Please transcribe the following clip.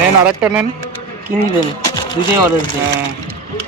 নেন, আরেকটা নেন। কি নিবেন? দুইটাই অরেঞ্জ। হ্যাঁ।